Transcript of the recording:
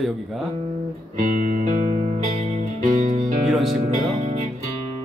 여기가 이런 식으로요.